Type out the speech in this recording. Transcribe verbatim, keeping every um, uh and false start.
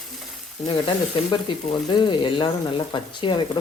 இன்னும் கேட்டால் இந்த செம்பருத்தி பூ வந்து எல்லோரும் நல்லா பச்சையாகவே கூட.